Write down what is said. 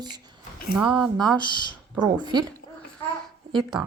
На наш профіль. І так.